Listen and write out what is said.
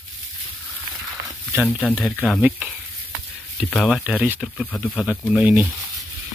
Pecahan-pecahan dari keramik di bawah dari struktur batu bata kuno ini.